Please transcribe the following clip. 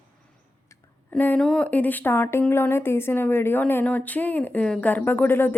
నేను ఇది స్టార్టింగ్లోనే తీసిన వీడియో. నేను వచ్చి గర్భగుడిలో.